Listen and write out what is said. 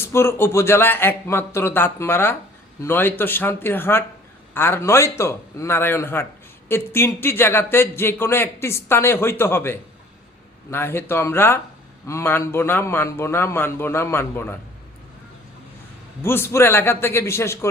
ভুজপুর উপজেলা একমাত্র দাঁতমারা, নয়তো শান্তিরহাট আর নয়তো নারায়ণহাট, এই তিনটি জায়গাতে যে কোনো একটি স্থানে হইতে হবে, না হয়তো আমরা মানব না, মানব না, মানব না, মানব না। ভুজপুর এলাকা থেকে বিশেষ করে।